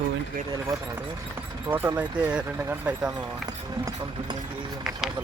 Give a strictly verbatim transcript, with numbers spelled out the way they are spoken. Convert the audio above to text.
ఇంటికి అయితే వెళ్ళిపోతున్నాడు. టోటల్ అయితే రెండు గంటలు అవుతాను మొత్తం దున్నింది మొత్తం.